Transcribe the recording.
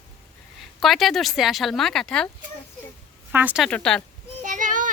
কয়টা ধরছে আসাল মা কাঁঠাল? 5টা টোটাল।